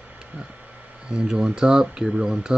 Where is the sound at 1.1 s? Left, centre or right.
Centre.